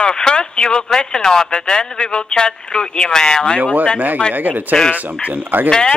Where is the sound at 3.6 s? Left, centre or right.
Right.